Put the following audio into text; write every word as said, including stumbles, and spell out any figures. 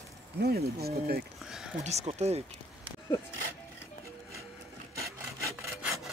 Non, il y a une discothèque. Ou, ou discothèque.